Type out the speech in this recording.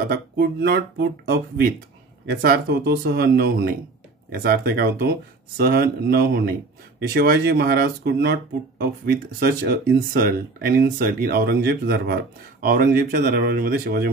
आता could not put up with याचा अर्थ होतो सहन न होणे. याचा अर्थ काय होतो? सहन न होणे. Shivaji Maharaj could not put up with such an insult in Aurangzeb Darbar. औरंगजेबच्या दरबारामध्ये Shivaji.